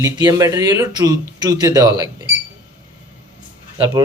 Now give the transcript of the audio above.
Lithium battery হলো টুতে দেওয়া লাগবে। তারপর।